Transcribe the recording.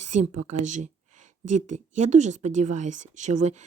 Всім покажи. Діти, я дуже сподіваюся, що ви